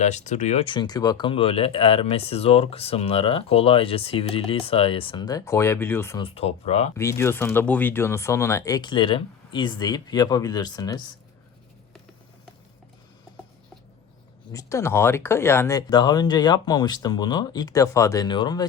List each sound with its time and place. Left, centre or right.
0.0 s speech: left
6.9 s speech: centre
14.5 s speech: centre